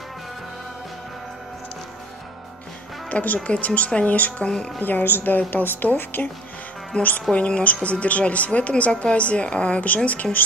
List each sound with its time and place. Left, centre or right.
3.1 s a woman's voice: left
4.4 s a woman's voice: left
4.8 s a woman's voice: left
7.0 s a woman's voice: left
7.3 s a woman's voice: left
10.2 s speech: centre